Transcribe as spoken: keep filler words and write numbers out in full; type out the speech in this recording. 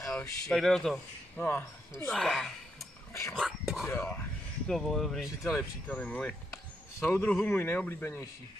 Tak jde na to. No, už jo. To bylo dobrý. Příteli, příteli můj. Soudruhu můj nejoblíbenější.